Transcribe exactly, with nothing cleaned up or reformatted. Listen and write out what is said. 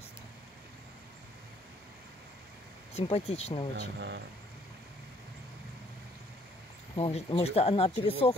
Симпатично очень. Ага. Может, может она пересохла.